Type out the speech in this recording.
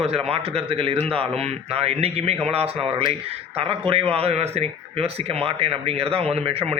சில மாற்று கருத்துக்கள் இருந்தாலும் நான் என்றைக்குமே கமலஹாசன் அவர்களை தரக்குறைவாக விமர்சிக்க மாட்டேன் அப்படிங்கிறத அவங்க வந்து மென்ஷன் பண்ணி.